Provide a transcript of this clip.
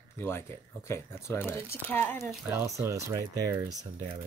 You like it. Okay, that's what I meant. It's a cat and it's I also noticed right there is some damage.